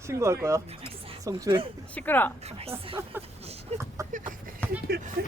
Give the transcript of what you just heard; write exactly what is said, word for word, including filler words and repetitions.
신고할 거야. 성추행. 시끄러.